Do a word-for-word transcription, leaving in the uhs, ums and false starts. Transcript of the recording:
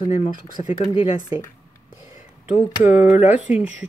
Personnellement, je trouve que ça fait comme des lacets. Donc euh, là, c'est une chute.